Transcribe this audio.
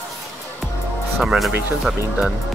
Some renovations are being done.